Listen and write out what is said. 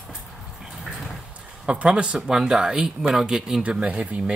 I've promised that one day when I get into my heavy